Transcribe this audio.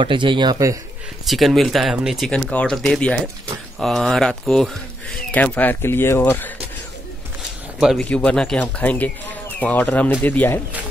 Cottage है, यहाँ पे चिकन मिलता है, हमने चिकन का ऑर्डर दे दिया है रात को कैंप फायर के लिए, और बारबेक्यू बना के हम खाएंगे, वहाँ ऑर्डर हमने दे दिया है।